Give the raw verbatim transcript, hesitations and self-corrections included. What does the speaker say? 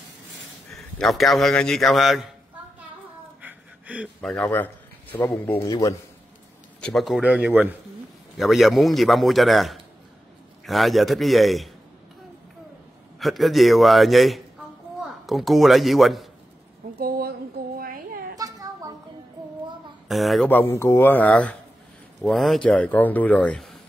Ngọc cao hơn hay Nhi cao hơn? Con cao hơn. Bà Ngọc à, sao bà buồn buồn vậy Quỳnh? Sao bà cô đơn vậy Quỳnh? Rồi bây giờ muốn gì ba mua cho nè? Hả, giờ thích cái gì? Thích cái gì à, Nhi? Con cua. Con cua là cái gì Quỳnh? Con cua, con cua ấy á. Chắc có con con cua ba. À, có bông con cua hả? Quá trời con tôi rồi.